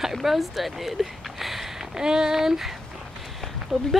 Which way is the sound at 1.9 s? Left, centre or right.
Centre.